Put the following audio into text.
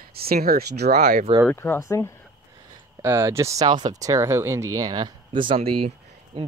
Singhurst Drive railroad crossing, just south of Terre Haute, Indiana. This is on the